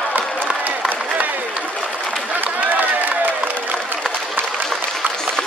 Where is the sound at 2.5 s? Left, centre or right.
Right.